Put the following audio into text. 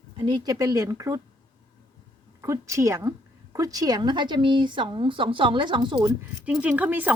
อันนี้จะเป็นเหรียญครุฑเฉียง ครุฑเฉียงนะคะ จะมี2 2 2และ20จริงๆเขามี